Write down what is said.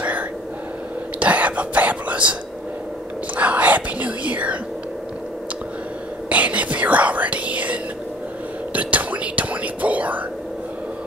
There to have a fabulous, uh, happy new year. And if you're already in the 2024,